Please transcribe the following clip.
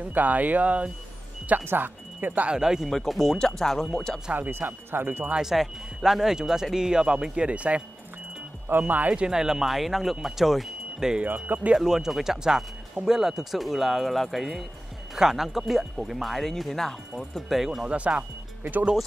Những cái trạm sạc. Hiện tại ở đây thì mới có 4 trạm sạc thôi, mỗi trạm sạc thì sạc được cho hai xe. Lát nữa thì chúng ta sẽ đi vào bên kia để xem. Mái ở trên này là mái năng lượng mặt trời để cấp điện luôn cho cái trạm sạc. Không biết là thực sự là cái khả năng cấp điện của cái mái đấy như thế nào, có thực tế của nó ra sao. Cái chỗ đỗ.